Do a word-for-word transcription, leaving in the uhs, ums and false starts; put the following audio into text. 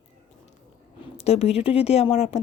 তো ভিডিওটি যদি আমার আপনাদের।